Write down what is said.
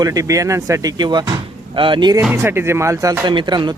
Quality बियाणांसाठी किंवा निर्यातीसाठी जे माल चालतं मित्रांनो.